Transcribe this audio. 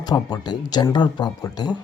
Property general property.